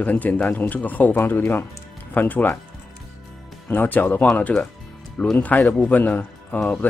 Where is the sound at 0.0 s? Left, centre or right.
Left.